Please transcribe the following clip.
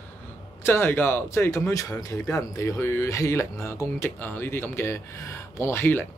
真係㗎，即係咁樣長期俾人哋去欺凌啊、攻擊啊呢啲咁嘅網絡欺凌。